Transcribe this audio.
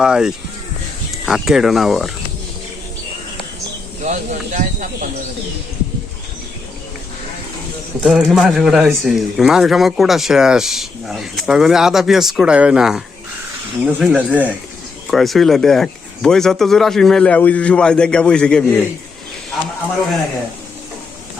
ভাই হাত কেটো না আবার। তোর কি মাংস কোটা হয়েছে? মাংস আমার কোটা শেষ, তখন আদা পেঁয়াজ কোটাই হয় না। কয় শুইলা দেখ, বই যত জোর আসি মেলে ওই সবাই দেখা বইছে কেমনি। আমার ওখানে।